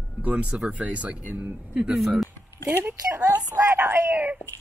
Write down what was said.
Glimpse of her face, like in the photo. They have a cute little sled out here.